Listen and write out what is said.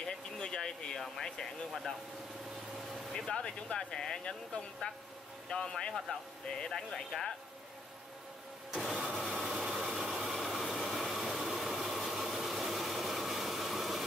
Hết 90 giây thì máy sẽ ngưng hoạt động. Tiếp đó thì chúng ta sẽ nhấn công tắc cho máy hoạt động để đánh rảy cá.